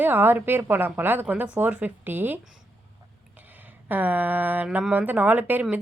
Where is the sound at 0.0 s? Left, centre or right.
Right.